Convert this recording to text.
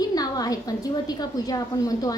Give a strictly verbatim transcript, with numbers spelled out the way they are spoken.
तीन नावं आहेत, पण जिवंतिका पूजा आपण म्हणतो.